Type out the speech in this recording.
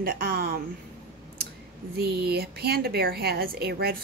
The panda bear has a red